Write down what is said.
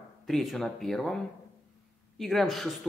Третью на первом. Играем шестую.